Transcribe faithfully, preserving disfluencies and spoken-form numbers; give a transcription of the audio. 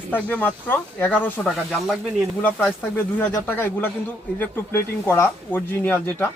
থাকবে মাত্র এগারোশো টাকা। যার লাগবে নিয়ে। এগুলা প্রাইস থাকবে দুই হাজার টাকা। এগুলা কিন্তু ইলেকট্রোপ্লেটিং করা, অরিজিনাল যেটা।